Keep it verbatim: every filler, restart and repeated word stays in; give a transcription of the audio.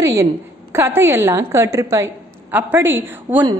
கதையெல்லாம் கேட்டிருப்பாய். அப்படி உன்